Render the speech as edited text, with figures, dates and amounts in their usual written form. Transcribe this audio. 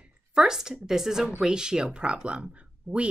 First, this is a ratio problem. We